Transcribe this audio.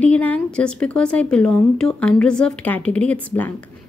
Rank, just because I belong to unreserved category, it's blank.